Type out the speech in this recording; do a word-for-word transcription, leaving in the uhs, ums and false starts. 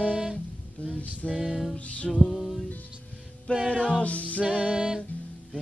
Pels teus ulls, però sé.